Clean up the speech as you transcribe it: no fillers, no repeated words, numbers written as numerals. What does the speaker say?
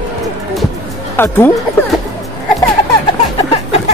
Atu.